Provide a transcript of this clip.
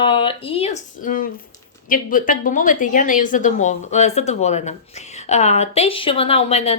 І, якби, так би мовити, я нею задоволена. Те, що вона у мене